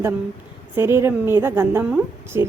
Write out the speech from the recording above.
శరీరం మీద గంధము.